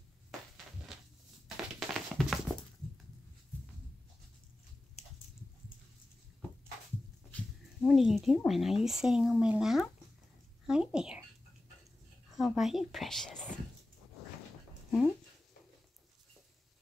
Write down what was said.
What are you doing? Are you sitting on my lap? Hi there. How are you, precious? Hmm?